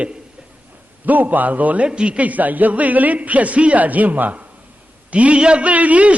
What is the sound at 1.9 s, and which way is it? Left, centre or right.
A man's voice, right.